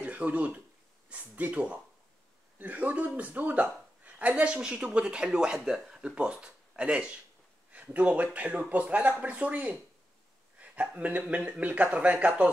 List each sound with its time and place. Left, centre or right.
0.0 s speech: right